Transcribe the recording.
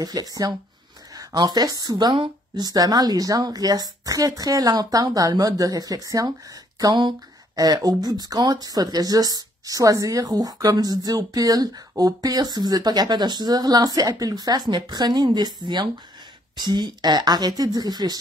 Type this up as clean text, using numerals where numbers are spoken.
Réflexion. En fait, souvent, justement, les gens restent très, très longtemps dans le mode de réflexion quand, au bout du compte, il faudrait juste choisir ou, comme je dis, au pire, si vous n'êtes pas capable de choisir, lancez à pile ou face, mais prenez une décision, puis arrêtez d'y réfléchir.